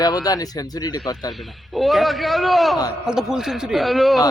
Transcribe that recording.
ব্যবধানে সেঞ্চুরিটা করতে পারবে না। হয়। তাহলে তো ফুল সেঞ্চুরি। হয়।